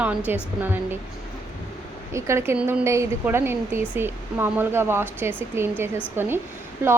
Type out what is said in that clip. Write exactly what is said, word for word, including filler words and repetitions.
On చేసుకున్నానండి. ఇక్కడ కింద ఉండే ఇది కూడా నేను తీసి మామూలుగా వాష్ చేసి క్లీన్ చేసేసుకొని.